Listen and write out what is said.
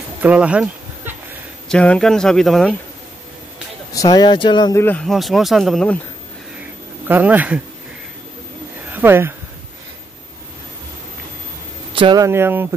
Kelelahan. Jangankan sapi teman-teman, saya aja alhamdulillah ngos-ngosan teman-teman. Karena apa ya, jalan yang